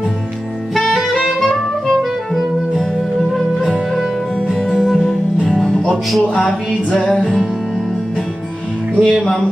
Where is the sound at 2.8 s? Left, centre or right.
Centre.